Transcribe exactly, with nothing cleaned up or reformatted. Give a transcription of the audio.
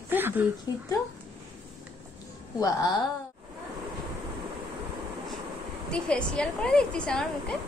দেখি তো, ওয়াও, তুই ফেসিয়াল করে দিচ্ছিস আমার মুখে?